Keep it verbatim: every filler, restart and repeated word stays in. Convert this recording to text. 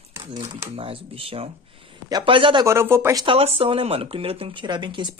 Lindo demais o bichão. E, rapaziada, agora eu vou pra instalação, né, mano? Primeiro eu tenho que tirar bem aqui esse